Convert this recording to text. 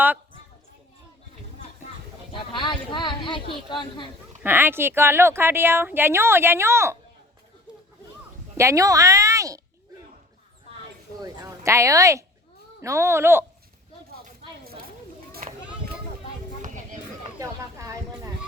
ก อย่าพาอย่าพาให้อ้ายขี่ก่อนค่ะ หาอ้ายขี่ก่อนลูกคราวเดียว อย่ายู่อย่ายู่ อย่ายู่อ้าย ไก่เอ้ย โน่ลูก เจ้ามาขายเมื่อน่ะ